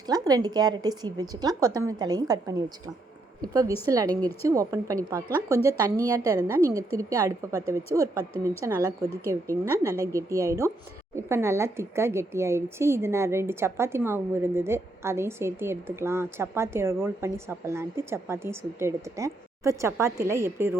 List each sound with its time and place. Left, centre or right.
0.1 s speech: centre
4.1 s speech: centre
4.4 s speech: centre